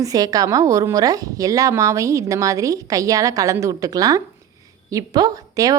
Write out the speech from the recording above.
சேர்க்காம ஒரு முறை எல்லா மாவையும் இந்த மாதிரி கையால் கலந்து விட்டுக்கலாம். இப்போது தேவை.